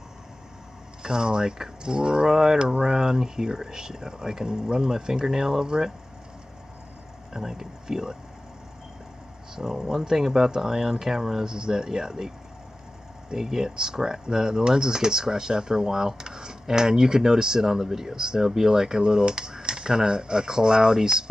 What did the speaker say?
Kind of like right around here. I can run my fingernail over it and I can feel it. So one thing about the Eyeon cameras is that, yeah, they get scratched. The lenses get scratched after a while, and you could notice it on the videos. There'll be like a little kind of a cloudy